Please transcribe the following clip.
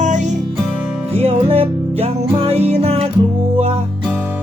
เขี้ยวเล็บยังไม่น่ากลัว